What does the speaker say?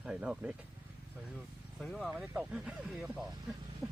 ใส่ลอกเล็ก ซื้อมาไม่ได้ตกพี่ก็บอก